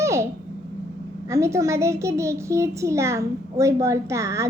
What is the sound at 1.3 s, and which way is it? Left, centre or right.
A child's voice, centre.